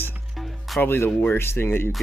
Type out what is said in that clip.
Probably the worst thing that you could